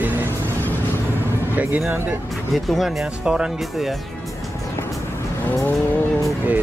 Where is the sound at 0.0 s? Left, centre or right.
Right.